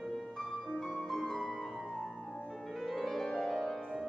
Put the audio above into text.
(no speech)